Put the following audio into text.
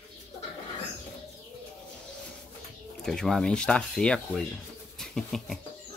Que ultimamente tá feia a coisa.